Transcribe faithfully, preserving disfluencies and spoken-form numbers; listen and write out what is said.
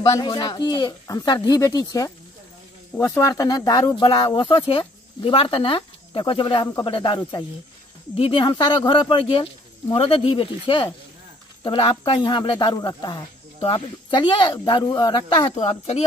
बंद होना। कि हम सर धी बेटी छे वसवार तने दारू बला वसो छे दीवार तने तो कहै बोले हमको बोले दारू चाहिए। दी दिन हम सारे घर पर गेल, मोरो तो धी बेटी छे, तो बोले आपका यहाँ बोले दारू रखता है, तो आप चलिए, दारू रखता है तो आप चलिए।